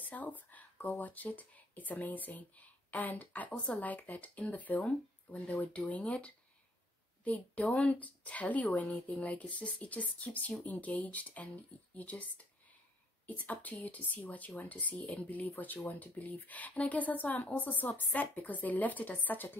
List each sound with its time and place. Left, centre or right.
0.0 s speech: left
7.2 s speech: left